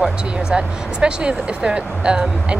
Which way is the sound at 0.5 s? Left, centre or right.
Centre.